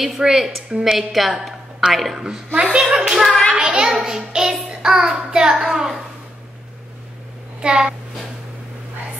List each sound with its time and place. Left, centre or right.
0.0 s a woman's voice: centre
0.9 s a woman's voice: centre
2.1 s a woman's voice: centre
3.5 s a sound: right
3.8 s child singing: centre
7.6 s a woman's voice: centre